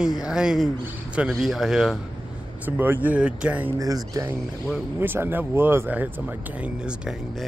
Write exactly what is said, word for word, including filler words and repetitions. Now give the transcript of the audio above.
I ain't trying to be out here talking about, yeah, gang this, gang that. Well, which I never was out here talking about gang this, gang that.